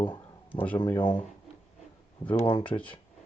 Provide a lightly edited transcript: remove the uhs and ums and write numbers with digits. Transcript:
Możemy ją wyłączyć.